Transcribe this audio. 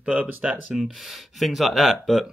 thermostats and things like that. But